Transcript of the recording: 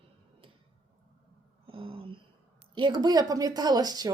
Якби я пам'ятала, що.